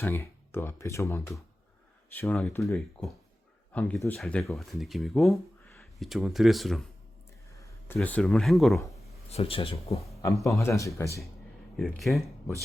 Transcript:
창에 또 앞에 조망도 시원하게 뚫려 있고 환기도 잘 될 것 같은 느낌이고, 이쪽은 드레스룸을 행거로 설치하셨고 안방 화장실까지 이렇게 멋지게.